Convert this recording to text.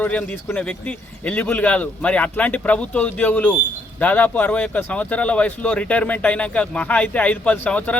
తీసుకునే వ్యక్తి ఎలిజిబుల్ కాదు. మరి అట్లాంటి ప్రభుత్వ ఉద్యోగులు దాదాపు 61 సంవత్సరాల వయసులో రిటైర్మెంట్ అయినాక మహా అయితే 5-10 సంవత్సరాలు.